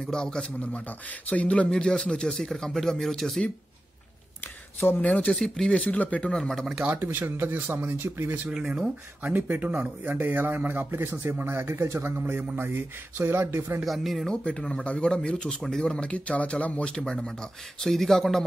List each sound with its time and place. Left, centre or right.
0.0 s a man's voice: centre
1.8 s speech: centre
5.0 s a man's voice: left
5.3 s speech: centre
5.7 s a man's voice: centre
7.0 s a man's voice: right
7.5 s speech: right
8.5 s speech: centre
9.3 s a man's voice: right
12.3 s a man's voice: right
13.8 s speech: centre
14.2 s a man's voice: centre
16.9 s speech: centre